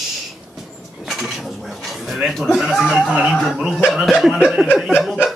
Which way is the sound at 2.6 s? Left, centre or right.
Centre.